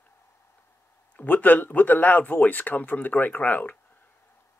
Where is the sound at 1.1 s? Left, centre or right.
Left.